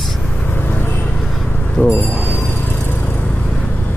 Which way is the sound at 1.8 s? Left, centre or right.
Left.